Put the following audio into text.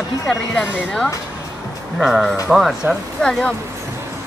Aquí está re grande, ¿no? No. ¿Vamos a avanzar? Dale, vamos.